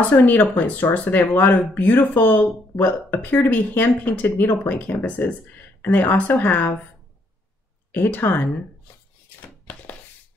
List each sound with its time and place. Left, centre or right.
0.1 s a woman's voice: left
7.9 s speech: left